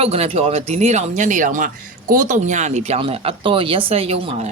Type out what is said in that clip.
တ်ကနေဖြောမယ်ဒီနေ့တောင်ညနေတောင်မှ9တုံညနေပြောင်းတယ်အတော်ရက်စက်ရုံပါ။